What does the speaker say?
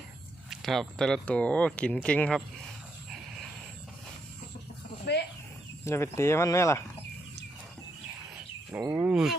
ครับ แต่ละตัว โอ้ กินเก่งครับ อย่าไปเตะมันแม่ล่ะ โอ้ย